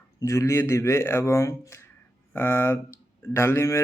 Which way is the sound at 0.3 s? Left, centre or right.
Left.